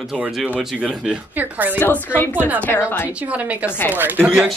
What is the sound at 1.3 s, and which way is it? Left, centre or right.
Speech, right.